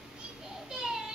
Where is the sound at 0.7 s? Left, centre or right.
Centre.